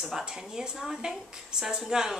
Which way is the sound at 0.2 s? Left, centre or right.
Centre.